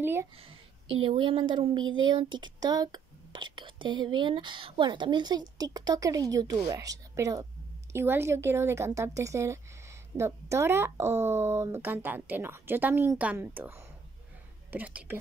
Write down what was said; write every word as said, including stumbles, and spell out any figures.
Y le voy a mandar un video en TikTok para que ustedes vean. Bueno, también soy TikToker y YouTuber, pero igual yo quiero de cantante ser doctora o cantante. No, yo también canto, pero estoy pensando.